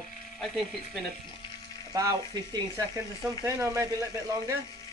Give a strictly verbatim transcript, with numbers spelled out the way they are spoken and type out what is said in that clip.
I think it's been a, about fifteen seconds or something, or maybe a little bit longer.